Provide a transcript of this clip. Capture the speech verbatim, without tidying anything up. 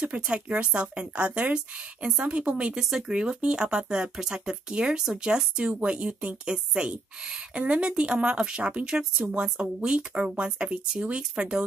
To protect yourself and others. And some people may disagree with me about the protective gear, so just do what you think is safe. And limit the amount of shopping trips to once a week or once every two weeks for those.